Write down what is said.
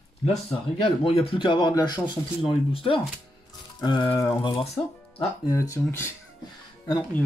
Là, ça régale. Bon, il n'y a plus qu'à avoir de la chance en plus dans les boosters. On va voir ça. Ah, il y a Tyron qui... Ah non, il